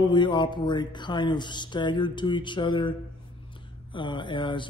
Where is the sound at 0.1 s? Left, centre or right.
Centre.